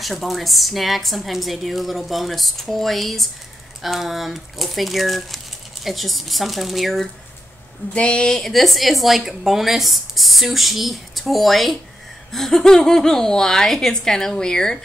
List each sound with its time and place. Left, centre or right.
0.0 s a woman's voice: centre
7.9 s a woman's voice: centre